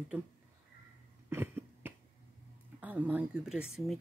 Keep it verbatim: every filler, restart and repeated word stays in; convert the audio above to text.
Alman gübresi mi?